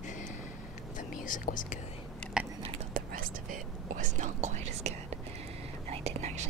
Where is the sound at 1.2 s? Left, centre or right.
Left.